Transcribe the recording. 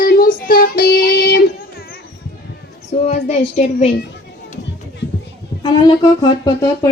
المستقيم. Show us the straight way. আমালোকক সৎ পথত।